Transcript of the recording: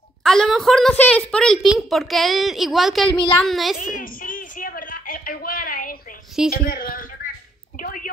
A lo mejor, no sé, es por el ping, porque él, igual que el Milan, no es. Sí, es verdad. Él juega la S. Sí. Es verdad. Yo.